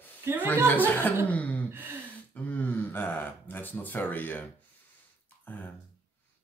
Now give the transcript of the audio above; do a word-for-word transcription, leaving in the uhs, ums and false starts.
Here we Fragrance. go. mm, mm, ah, that's not very. Uh, um,